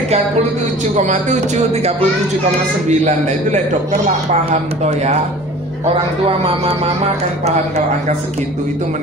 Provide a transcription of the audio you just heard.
37,7, 37,9. Nah itu lihat dokter lah paham toh ya. Orang tua mama-mama akan paham kalau angka segitu itu.